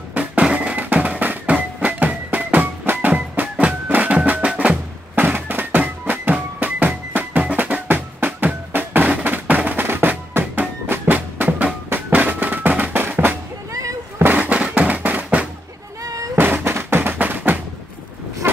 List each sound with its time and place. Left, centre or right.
0.1 s music: centre
5.1 s music: right
13.7 s a sound: right
14.1 s fireworks: right
16.0 s a sound: right
16.3 s music: right